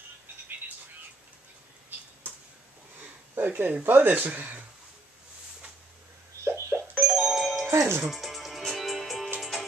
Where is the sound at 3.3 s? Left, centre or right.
Right.